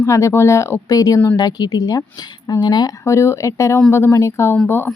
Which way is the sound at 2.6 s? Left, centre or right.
Left.